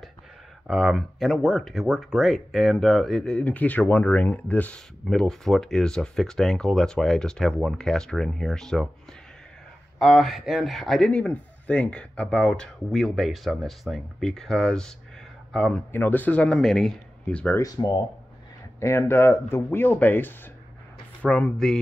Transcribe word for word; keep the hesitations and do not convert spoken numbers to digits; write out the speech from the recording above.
Um, and it worked. It worked great. And uh, it, in case you're wondering, this middle foot is a fixed ankle. That's why I just have one caster in here. So, uh, and I didn't even think about wheelbase on this thing because, um, you know, this is on the Mini. He's very small. And uh, the wheelbase from the